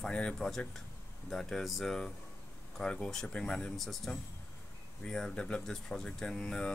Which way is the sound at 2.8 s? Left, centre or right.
Centre.